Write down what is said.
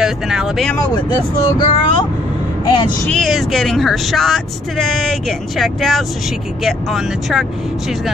Dothan, Alabama with this little girl, and she is getting her shots today, getting checked out so she could get on the truck. She's going